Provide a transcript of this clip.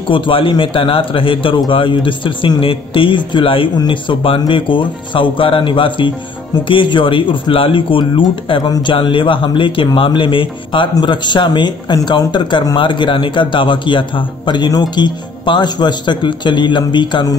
कोतवाली में तैनात रहे दरोगा युधिष्ठिर सिंह ने 23 जुलाई 1992 को साहूकारा निवासी मुकेश जौहरी उर्फ लाली को लूट एवं जानलेवा हमले के मामले में आत्मरक्षा में एनकाउंटर कर मार गिराने का दावा किया था। परिजनों की 5 वर्ष तक चली लंबी कानूनी।